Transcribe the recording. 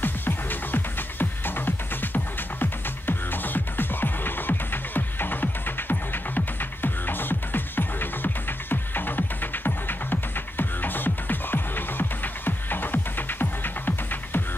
(no speech)